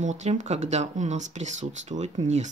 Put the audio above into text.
Смотрим, когда у нас присутствует несколько.